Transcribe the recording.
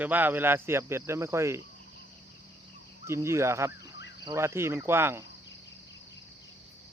แต่ว่าเวลาเสียบเบ็ดได้ไม่ค่อย กินเหยื่อครับ เพราะว่าที่มันกว้าง